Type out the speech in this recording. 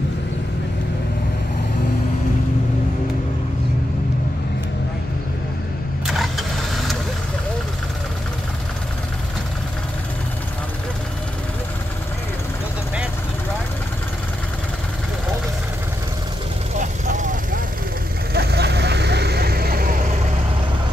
Does it match the driver?